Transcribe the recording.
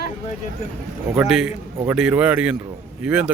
1.20 అడిగినరు. ఇవెంత?